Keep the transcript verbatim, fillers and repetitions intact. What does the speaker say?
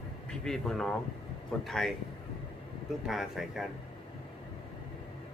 พี่ๆน้องๆคนไทย พึ่งพาอาศัยกัน